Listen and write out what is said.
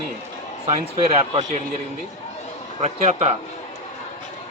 Science fair ఏర్పాటు చేయడం జరిగింది. ప్రఖ్యాత.